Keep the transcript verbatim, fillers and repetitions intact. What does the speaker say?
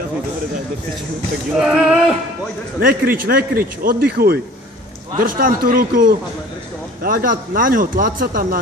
Nekrič, nekrič, oddychuj. Drž tam tú ruku. Tak a na ňo, tlač sa tam na